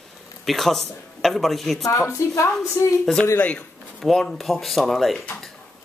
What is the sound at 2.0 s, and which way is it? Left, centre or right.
Speech, left.